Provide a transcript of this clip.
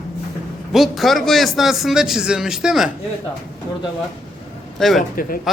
Bu kargo esnasında çizilmiş, değil mi? Evet abi. Burada var. Evet. Ufak tefek.